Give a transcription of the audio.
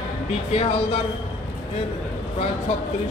বিকে হালদার এর প্রায় 36।